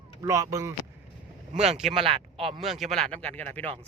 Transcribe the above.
เลาะเบิง เมืองเขมราฐ อ้อมเมืองเขมราฐนำกันกันนะพี่น้อง